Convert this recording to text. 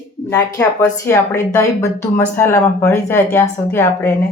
નાખ્યા પછી આપણે દહીં બધું મસાલામાં ભળી જાય ત્યાં સુધી આપણે એને.